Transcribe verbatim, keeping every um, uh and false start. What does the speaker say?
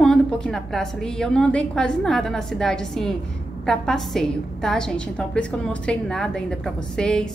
Ando um pouquinho na praça ali e eu não andei quase nada na cidade, assim, pra passeio, tá, gente? Então, por isso que eu não mostrei nada ainda pra vocês.